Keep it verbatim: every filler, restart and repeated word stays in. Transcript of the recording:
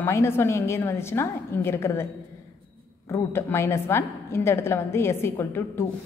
Minus one எங்கேருந்து வந்துச்சுன்னா இங்கே இருக்கிறது root minus one. இந்த இடத்துல வந்து S equal to two.